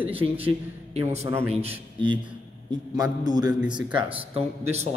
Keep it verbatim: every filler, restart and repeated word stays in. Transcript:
Inteligente emocionalmente e, e madura nesse caso. Então, deixa o seu